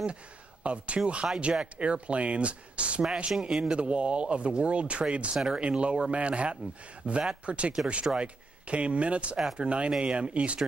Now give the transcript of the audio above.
Of two hijacked airplanes smashing into the wall of the World Trade Center in Lower Manhattan. That particular strike came minutes after 9 a.m. Eastern.